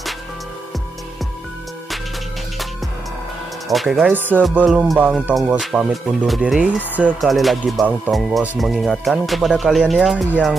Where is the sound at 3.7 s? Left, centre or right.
Centre.